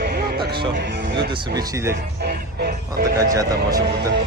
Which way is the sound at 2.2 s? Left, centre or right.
Right.